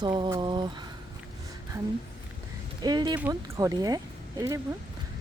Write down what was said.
한 1, 2분 거리에 1, 2분?